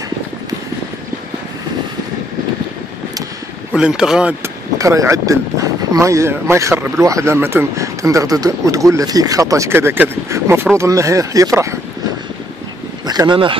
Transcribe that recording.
والانتقاد ترى يعدل، ما يخرب. الواحد لما تنتقد وتقول له فيك خطأ كذا كذا، المفروض انه يفرح. لكن أنا.